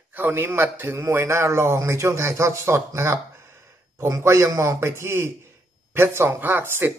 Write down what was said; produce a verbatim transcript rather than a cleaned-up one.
คราวนี้มาถึงมวยหน้ารองในช่วงถ่ายทอดสดนะครับ ผมก็ยังมองไปที่ เพชรสองภาคสิทธิ์